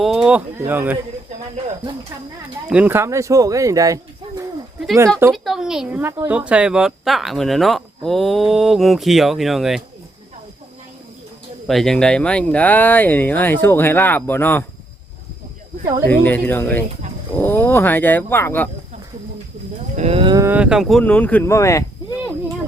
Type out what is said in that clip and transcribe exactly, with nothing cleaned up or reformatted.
พี่น้องเอ้ย เงินคำได้โชคไอ้นี่ใด เงินตก ตรงไงมาตัว ตกใส่บ่ตาเหมือนน่ะเนาะโอ้งูเขียวพี่น้องเอ้ย ไปจังใดมาจังไดอันนี้มาให้โชคให้ลาบบ่เนาะ ถึงเด้พี่น้องเอ้ยโอ้หายใจวาบก็ เออคำคุณนูนขึ้นบ่แม่ นี่นี่